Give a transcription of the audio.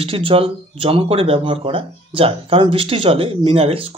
বৃষ্টির জল জমা করে ব্যবহার করা যায়, কারণ বৃষ্টির জলে মিনারেলস।